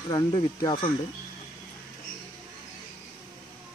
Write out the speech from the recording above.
രണ്ട് വ്യത്യാസമുണ്ട്.